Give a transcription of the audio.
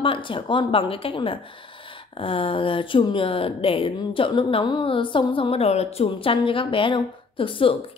Bạn trẻ con bằng cái cách là trùm để chậu nước nóng xông xong bắt đầu là trùm chăn cho các bé đâu. Thực sự.